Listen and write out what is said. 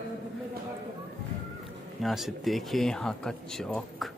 यहाँ से देखिए यहाँ का चौक।